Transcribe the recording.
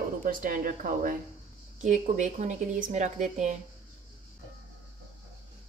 और ऊपर स्टैंड रखा हुआ है। केक को बेक होने के लिए इसमें रख देते हैं।